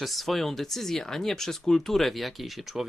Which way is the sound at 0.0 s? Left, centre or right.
Centre.